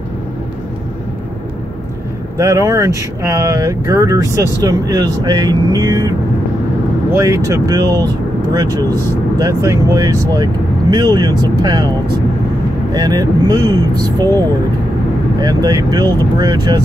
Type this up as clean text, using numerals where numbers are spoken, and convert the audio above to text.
That orange girder system is a new way to build bridges. That thing weighs like millions of pounds, and it moves forward, and they build the bridge as